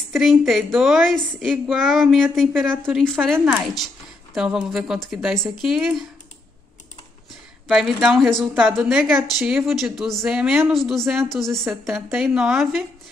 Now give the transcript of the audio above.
32 igual a minha temperatura em Fahrenheit. Então, vamos ver quanto que dá isso aqui. Vai me dar um resultado negativo de menos 279.